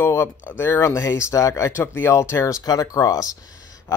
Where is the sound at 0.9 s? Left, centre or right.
Left.